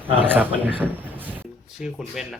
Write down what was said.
นะครับ ชื่อคุณเว้นนะ